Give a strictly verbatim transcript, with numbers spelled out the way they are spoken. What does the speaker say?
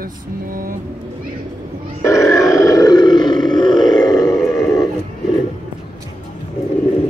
اسمه.